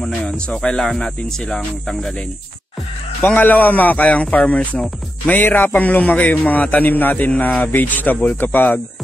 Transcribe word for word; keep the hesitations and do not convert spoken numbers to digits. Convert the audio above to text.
Na yon. So kailangan natin silang tanggalin. Pangalawa mga kayang farmers, no, mahirapang lumaki yung mga tanim natin na vegetable kapag